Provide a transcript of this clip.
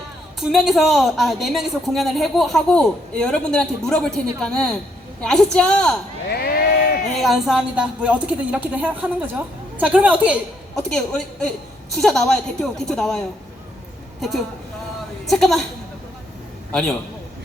두 명이서, 아, 네 명이서 공연을 하고 예, 여러분들한테 물어볼 테니까는 네, 아셨죠? 네, 감사합니다. 뭐 어떻게든 이렇게든 하는 거죠. 자, 그러면 어떻게 우리 주자 나와요. 대표 나와요. 대표. 잠깐만. 아니요.